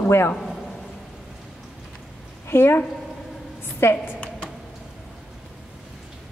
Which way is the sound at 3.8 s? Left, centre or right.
Left.